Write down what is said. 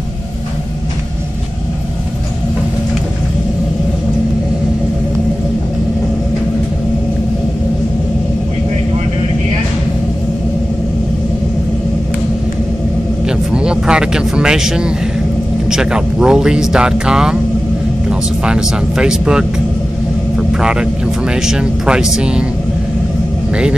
What do you think? You want to do it again? Again, for more product information, you can check out Rollease.com. You can also find us on Facebook for product information, pricing, made